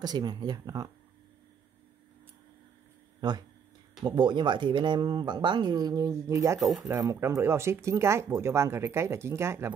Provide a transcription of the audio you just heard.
Cái sim này đó. Rồi một bộ như vậy thì bên em vẫn bán như giá cũ là 150 bao ship 9 cái, bộ cho vang cà cái là 9 cái là.